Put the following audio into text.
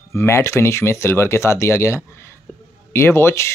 Matte finish में silver के साथ दिया गया है। ये वॉच।